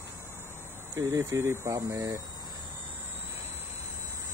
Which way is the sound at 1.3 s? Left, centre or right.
Right.